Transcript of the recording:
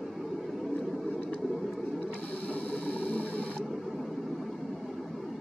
(no speech)